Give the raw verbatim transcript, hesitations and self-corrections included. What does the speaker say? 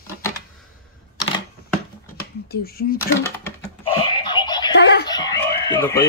Det er jo sygt. Da. Pinaka.